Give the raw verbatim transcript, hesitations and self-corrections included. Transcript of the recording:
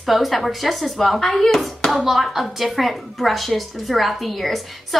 That works just as well. I use a lot of different brushes throughout the years. So